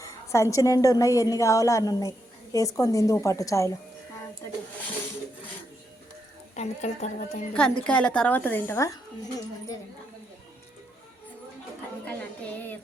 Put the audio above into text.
సంచి నిండి ఉన్నాయి, ఎన్ని కావాలో అన్ని ఉన్నాయి. వేసుకొని తిందువు పట్టు చాయ్లో. కందికాయల తర్వాత. కందికాయల తర్వాత తింటావా? ముందే తింటా. కందికాయలు అంటే.